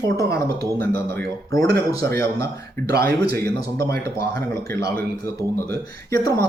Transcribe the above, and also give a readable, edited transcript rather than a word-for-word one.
Photo കാണുമ്പോൾ തോന്നുന്നത് എന്താണെന്നറിയോ? റോഡിനെ കുറിച്ച് അറിയാവുന്ന, ഡ്രൈവ് ചെയ്യുന്ന, സ്വന്തമായിട്ട് വാഹനങ്ങളൊക്കെ ഉള്ള ആളുകൾക്ക് തോന്നുന്നത് എത്രമാത്രം.